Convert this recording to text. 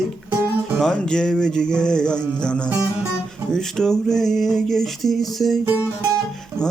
Nance ve cige yan yana. Üç doğruya geçtiysek.